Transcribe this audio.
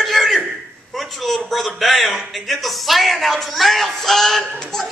Junior! Put your little brother down and get the sand out your mouth, son!